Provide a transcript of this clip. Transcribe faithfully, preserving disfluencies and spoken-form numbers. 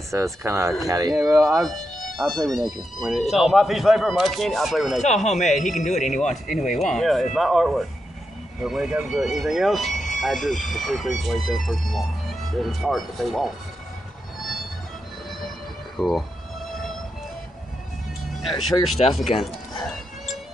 So it's kind of catty. Yeah, well, I I play with nature. When it's on my piece of paper, my skin, I play with nature. It's all homemade. He can do it any wants, any way he wants. Yeah, it's my artwork. But when it comes to anything else, I do it specifically the way that person wants. It's art that they want. Cool. Yeah, show your staff again.